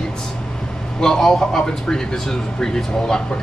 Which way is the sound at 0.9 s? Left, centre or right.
Centre.